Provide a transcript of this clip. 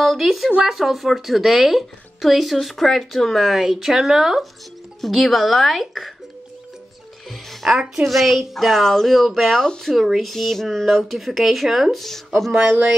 This was all for today. Please subscribe to my channel, give a like, activate the little bell to receive notifications of my